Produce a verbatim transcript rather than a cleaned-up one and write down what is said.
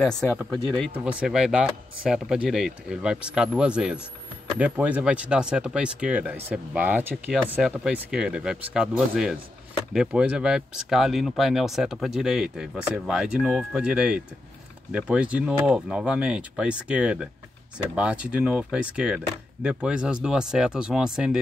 Der seta para direita, você vai dar seta para direita. Ele vai piscar duas vezes. Depois ele vai te dar seta para esquerda. Aí você bate aqui a seta para esquerda, ele vai piscar duas vezes. Depois ele vai piscar ali no painel seta para direita. Aí você vai de novo para direita. Depois de novo, novamente, para esquerda. Você bate de novo para a esquerda. Depois as duas setas vão acender.